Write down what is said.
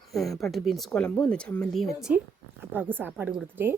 Butter beans குழம்பும் அந்த சம்மந்தியும் வச்சு அப்பாவுக்கு சாப்பாடு கொடுத்துட்டேன்.